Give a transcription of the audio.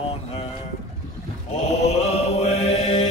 On her all away.